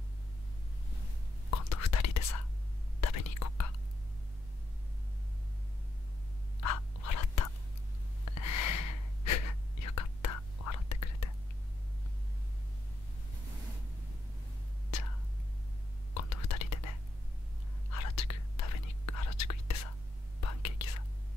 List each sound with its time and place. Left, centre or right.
1.5 s whispering: left
6.6 s whispering: left
16.1 s whispering: left